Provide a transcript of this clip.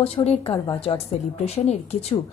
বছরের কারওয়া চৌথ সেলিব্রেশনের কিছু।